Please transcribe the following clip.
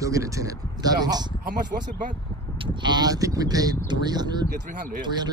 Go get it tinted. That makes, how much was it, bud? I think we paid 300. Yeah, 300. Yeah.